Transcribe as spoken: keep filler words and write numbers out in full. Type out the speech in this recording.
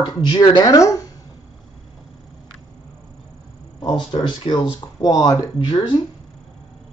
Giordano. All-Star Skills quad jersey.